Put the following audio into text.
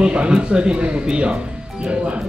反应设定 FB 哦。